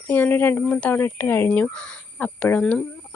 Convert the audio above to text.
ഞാനൊരു 2-3 തവണ ഇട്ട് കഴിഞ്ഞു. അപ്പോഴൊന്നും.